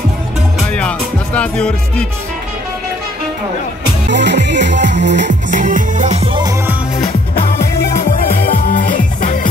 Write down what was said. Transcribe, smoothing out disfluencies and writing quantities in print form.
Ja, daar staat hij hoor, Stieks.